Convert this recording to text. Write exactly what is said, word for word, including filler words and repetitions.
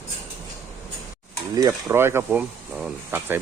เรียบร้อยครับผมตักใส่